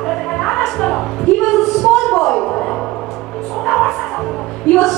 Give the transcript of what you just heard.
ताका ल्हान आसतलो. He was a small boy. 14 वर्सां जातलो. He was